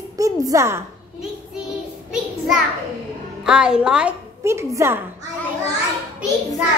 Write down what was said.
Pizza. This is pizza. I like pizza. I like pizza.